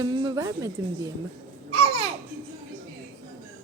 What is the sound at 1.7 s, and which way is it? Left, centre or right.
Babbling, right.